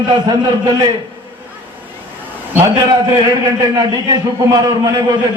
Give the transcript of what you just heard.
ಸಂದರ್ಭದಲ್ಲಿ ಮಧ್ಯರಾತ್ರಿ 2 ಗಂಟೆಗೆ ನಾ DK Shivakumar ಅವ್ರ ಮನೆಗೆ ಹೋದೆ.